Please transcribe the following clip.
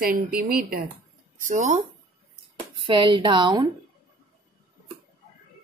Centimeter. So fell down.